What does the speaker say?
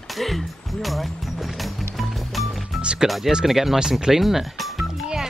You're all right. That's a good idea. It's going to get them nice and clean, isn't it? Yeah.